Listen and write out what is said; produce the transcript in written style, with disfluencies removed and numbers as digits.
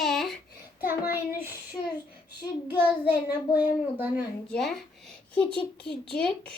Tam aynı şu gözlerine boyamadan önce küçük küçük.